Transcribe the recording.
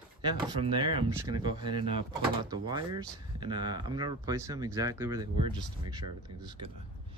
Yeah, from there, I'm just gonna go ahead and pull out the wires, and I'm gonna replace them exactly where they were just to make sure everything's just gonna